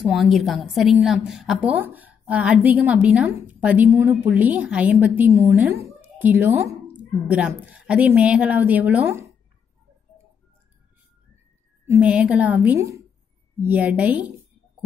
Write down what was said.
வாங்கியிருக்காங்க. சரிங்களா? அப்போது அதிகம் அப்படின்னா 13.53 கிலோ கிராம். அதே மேகலாவது எவ்வளோ? மேகலாவின் எடை.